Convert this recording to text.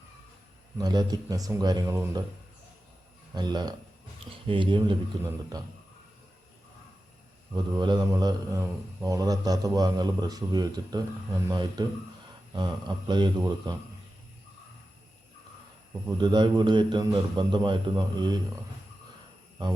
നല്ല തിക്നെസ്സും കാര്യങ്ങളും ഉണ്ട്, നല്ല ഏരിയയും ലഭിക്കുന്നുണ്ട് കേട്ടോ. അപ്പോൾ അതുപോലെ നമ്മൾ റോളർ എത്താത്ത ഭാഗങ്ങളിൽ ബ്രഷ് ഉപയോഗിച്ചിട്ട് നന്നായിട്ട് അപ്ലൈ ചെയ്ത് കൊടുക്കണം. അപ്പോൾ പുതിയതായി വീട് കയറ്റാൻ നിർബന്ധമായിട്ടും ഈ.